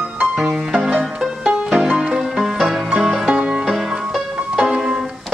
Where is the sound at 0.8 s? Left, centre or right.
Centre.